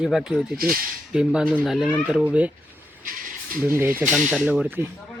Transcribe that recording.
बाकी होती ती भीम बांधून झाल्यानंतर उभे भीम घ्यायचं काम चाललं वरती.